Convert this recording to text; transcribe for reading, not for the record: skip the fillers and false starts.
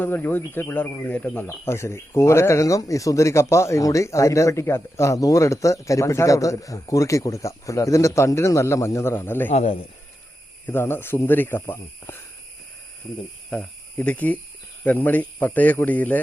യോജിപ്പിച്ച് പിള്ളേർക്ക് കൊടുക്കുന്ന ഏറ്റവും നല്ല. അത് ശരി. കൂവലക്കിഴങ്ങും ഈ സുന്ദരി കപ്പയും കൂടി അതിന്റെ കരിപ്പെട്ടിക്കകത്ത് 100 എടുത്ത് കരിപ്പെട്ടിക്കകത്ത് കുറുക്കി കൊടുക്കാം. ഇതിന്റെ തണ്ടിന് നല്ല മഞ്ഞ നിറമാണ് അല്ലേ? അതെ അതെ. ഇതാണ് സുന്ദരി കപ്പ. സുന്ദരി. ഇടുക്കി വെൺമണി പട്ടയക്കുടിയിലെ.